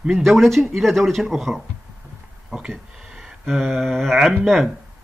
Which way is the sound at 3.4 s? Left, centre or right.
Centre.